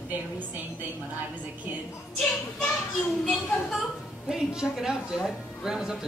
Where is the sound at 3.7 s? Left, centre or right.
Centre.